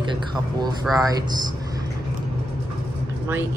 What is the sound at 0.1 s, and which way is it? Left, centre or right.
Speech, centre.